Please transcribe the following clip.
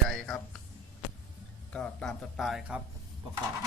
ใจครับ ก็ตามสไตล์ครับประกอบ